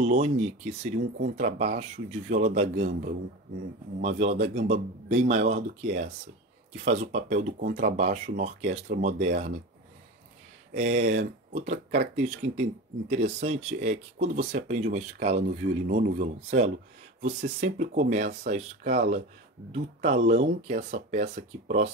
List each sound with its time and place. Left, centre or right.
0.0 s speech: right
10.7 s speech: right